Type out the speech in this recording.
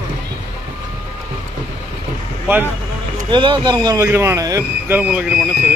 एह् ले, गरम गरम लगी बनाने, एह् गरम गरम लगी बनाने।